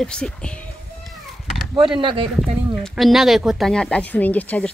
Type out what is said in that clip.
Ibsi. Booda innaa ga'ee dhuftanii nyaatu. Innaa ga'e kottaa nyaadhaa isiniin jechaa jirti.